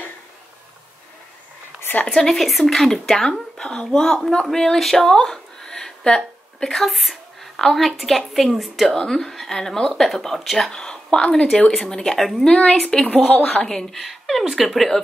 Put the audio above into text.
So I don't know if it's some kind of damp or what, I'm not really sure. But because I like to get things done and I'm a little bit of a bodger, what I'm going to do is I'm going to get a nice big wall hanging and I'm just going to put it over.